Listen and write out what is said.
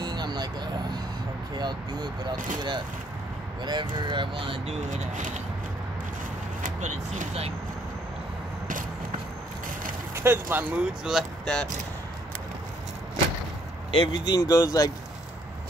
I'm like, okay, I'll do it, but I'll do it at whatever I want to do it at. But it seems like because my mood's like that, everything goes like.